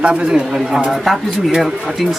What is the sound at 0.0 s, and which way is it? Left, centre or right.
Speech, right.